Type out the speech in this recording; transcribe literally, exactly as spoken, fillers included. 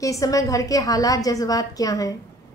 कि इस समय घर के हालात जज्बात क्या हैं।